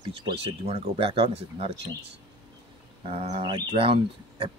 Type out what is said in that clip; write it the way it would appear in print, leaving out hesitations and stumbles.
Beach Boy said, "Do you want to go back out?" And I said, "Not a chance." I drowned at